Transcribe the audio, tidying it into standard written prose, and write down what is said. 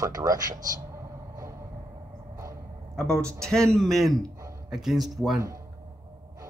Directions. About 10 men against one.